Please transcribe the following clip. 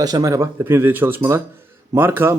Arkadaşlar merhaba. Hepinize iyi çalışmalar. Marka.